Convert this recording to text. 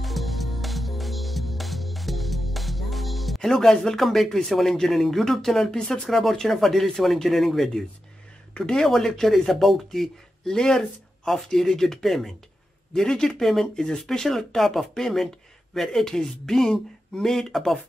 Hello guys, welcome back to Civil Engineering YouTube channel. Please subscribe our channel for daily civil engineering videos. Today our lecture is about the layers of the rigid pavement. The rigid pavement is a special type of pavement where it has been made up of